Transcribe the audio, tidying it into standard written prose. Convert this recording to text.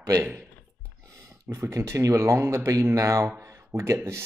B. If we continue along the beam now, we get the